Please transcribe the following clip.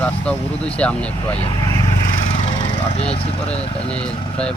রাস্তা অবরোধ হয়েছে, আপনি একটু আইয়েন। তো আমি আইছি পরে তাই সাহেব।